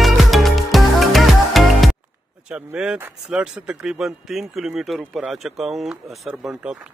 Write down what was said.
अच्छा, मैं स्लट से तकरीबन 3 किलोमीटर ऊपर आ चुका हूँ सरबन टॉप।